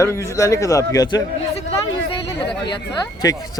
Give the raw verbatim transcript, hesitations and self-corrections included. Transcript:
Yüzükler ne kadar fiyatı? Yüzükler yüz elli lira fiyatı. Tek.